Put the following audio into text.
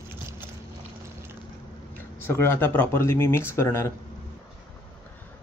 सगळं आता प्रॉपरली मी मिक्स करणार.